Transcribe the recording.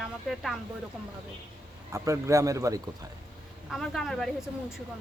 আমাকে টানবো এরকম ভাবে। আপনার গ্রামের বাড়ি কোথায়? আমার গ্রামের বাড়ি হচ্ছে মুন্সিগঞ্জ।